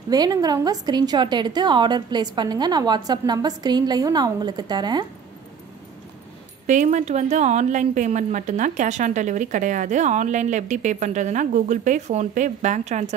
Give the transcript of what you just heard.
வேணுங்கிறவங்க ஸ்க்ரீன்ஷாட் எடுத்து order place பண்ணுங்கள். நான் வாட்ஸ்அப் நம்பர் ஸ்க்ரீன்லையும் நான் உங்களுக்கு தரேன். பேமெண்ட் வந்து ஆன்லைன் பேமெண்ட் மட்டும்தான், cash on delivery கிடையாது. ஆன்லைனில் எப்படி பே பண்ணுறதுனா Google Pay, PhonePe, bank transfer.